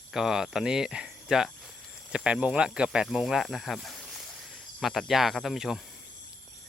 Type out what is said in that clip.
ก็ตอนนี้จะ8โมงละเกือบ8โมงละนะครับ มาตัดหญ้าครับท่านผู้ชม